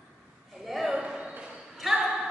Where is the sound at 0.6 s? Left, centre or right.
Centre.